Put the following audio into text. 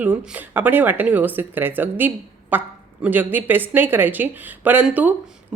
आपण हे वाटण व्यवस्थित करायचं. अगदी म्हणजे अगदी पेस्ट नाही करायची, परंतु.